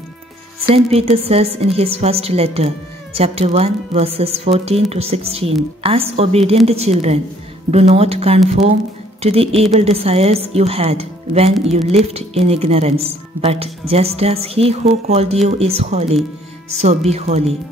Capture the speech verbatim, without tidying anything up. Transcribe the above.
Saint Peter says in his first letter, chapter one, verses fourteen to sixteen, "As obedient children, do not conform to the evil desires you had when you lived in ignorance, but just as he who called you is holy, so be holy."